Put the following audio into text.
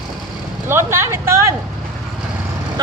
รถนะพี่ต้น